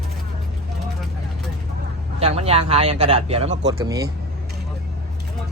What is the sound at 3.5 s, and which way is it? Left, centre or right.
Speech, right.